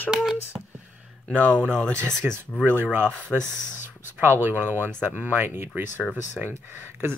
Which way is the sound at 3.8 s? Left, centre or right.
Right.